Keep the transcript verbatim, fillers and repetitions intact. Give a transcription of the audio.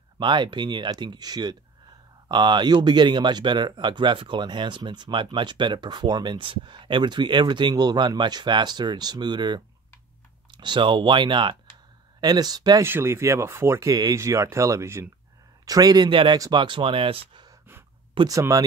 My opinion, I think you should. Uh, you'll be getting a much better uh, graphical enhancements, much, much better performance. Everything, everything will run much faster and smoother. So why not? And especially if you have a four K H D R television, trade in that Xbox One S, put some money.